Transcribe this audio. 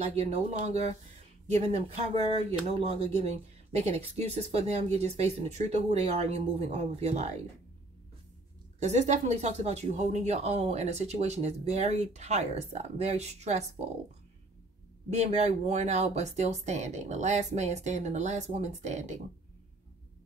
Like you're no longer giving them cover. You're no longer making excuses for them. You're just facing the truth of who they are and you're moving on with your life. Because this definitely talks about you holding your own in a situation that's very tiresome, very stressful, being very worn out, but still standing. The last man standing, the last woman standing.